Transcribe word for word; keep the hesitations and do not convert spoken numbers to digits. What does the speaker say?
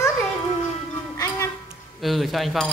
Thì anh ăn. Ừ, cho anh Phong.